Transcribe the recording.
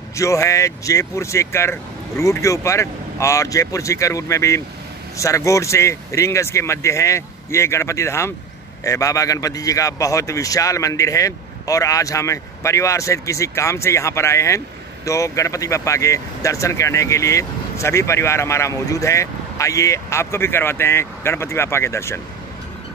जो है जयपुर सीकर रूट के ऊपर, और जयपुर सीकर रूट में भी सरगोड़ से रिंगस के मध्य है ये गणपति धाम। बाबा गणपति जी का बहुत विशाल मंदिर है और आज हम परिवार सहित किसी काम से यहाँ पर आए हैं, तो गणपति बप्पा के दर्शन करने के लिए सभी परिवार हमारा मौजूद है। आइए आपको भी करवाते हैं गणपति बप्पा के दर्शन।